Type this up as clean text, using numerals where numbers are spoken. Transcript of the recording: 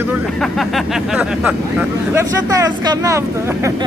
Dhe fshatarët s'ka naftë.